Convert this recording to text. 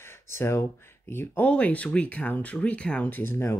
So you always recount. Recount is known.